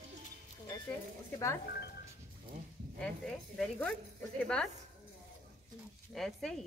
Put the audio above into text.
ऐसे, उसके बाद ऐसे, वेरी गुड। उसके बाद ऐसे।